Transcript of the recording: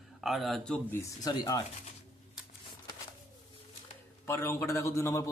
আর 24, sorry 8। পরের অঙ্কটা দেখো, 2 নম্বর।